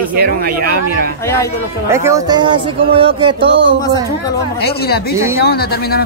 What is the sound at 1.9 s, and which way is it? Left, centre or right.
Speech, centre.